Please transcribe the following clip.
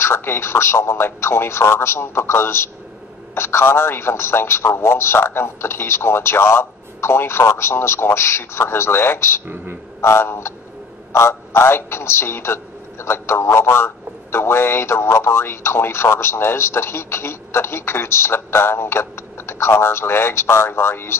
Tricky for someone like Tony Ferguson, because if Conor even thinks for 1 second that he's going to jab, Tony Ferguson is going to shoot for his legs. And I can see that, like the way the rubbery Tony Ferguson is, that he could slip down and get to Conor's legs very, very easily.